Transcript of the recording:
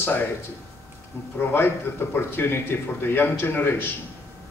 Society and provide that opportunity for the young generation.